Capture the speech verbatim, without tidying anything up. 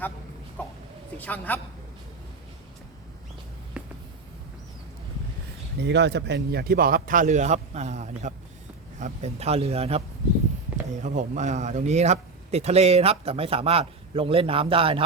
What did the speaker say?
ครับเกาะสีชังครับ นี่ก็จะเป็นอย่างที่บอกครับท่าเรือครับอ่านี่ครับ ครับเป็นท่าเรือนะครับ นี่ครับผมอ่าตรงนี้นะครับติดทะเลนะครับ แต่ไม่สามารถลงเล่นน้ำได้นะครับ